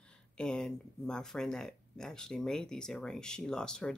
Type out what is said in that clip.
And my friend that actually made these earrings, she lost her